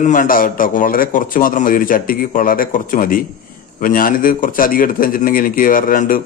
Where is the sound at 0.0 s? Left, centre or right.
Left.